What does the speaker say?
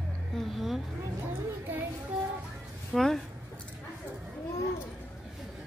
Mm-hmm. What?